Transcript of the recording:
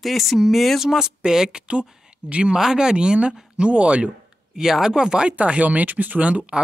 Ter esse mesmo aspecto de margarina no óleo. E a água vai estar realmente misturando.